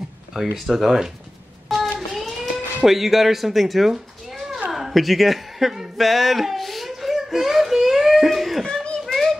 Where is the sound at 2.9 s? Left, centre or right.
Centre.